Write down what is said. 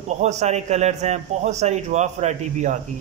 बहुत सारे कलर्स हैं, बहुत सारी ड्वार्फ वैरायटी भी आ गई।